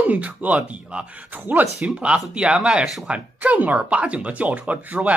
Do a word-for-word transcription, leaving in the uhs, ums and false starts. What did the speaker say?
彻底了。除了秦 PLUS D M I 是款正儿八经的轿车之外，